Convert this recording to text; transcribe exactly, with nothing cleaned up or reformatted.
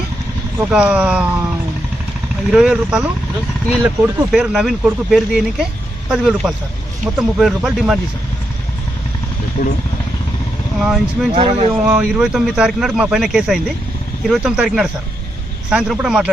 ఒక ఇరవై వేల రూపాయలు, వీళ్ళ కొడుకు పేరు నవీన్ కొడుకు పేరు తీయనికే పదివేల రూపాయలు సార్. మొత్తం ముప్పై వేల రూపాయలు డిమాండ్ చేశాం. ఎప్పుడు? ఆ, ఇంచుమించు ఇరవై తొమ్మిది తారీఖు నాడు మా పైన కేసు అయింది. ఇరవై తొమ్మిది తారీఖు నాడు సార్, సాయంత్రం కూడా మాట్లాడారు.